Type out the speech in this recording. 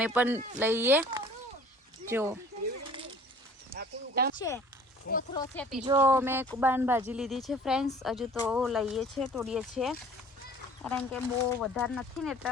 અમે પણ લઈએ. જો. જો, મેં કુબાન ભાજી લીધી છે ફ્રેન્ડ્સ. હજુ તો લઈએ છે, તોડીએ છીએ, કારણ કે બહુ વધારે નથી ને એટલે.